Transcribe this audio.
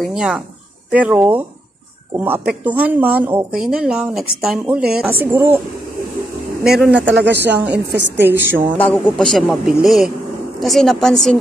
Niya. Pero, kung maapektuhan man, okay na lang. Next time ulit. Siguro, meron na talaga siyang infestation bago ko pa siya mabili. Kasi napansin